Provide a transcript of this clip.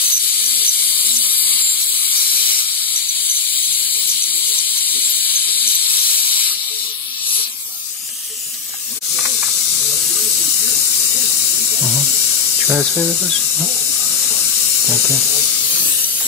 Mm-hmm. Do you want to say this? No? Thank you.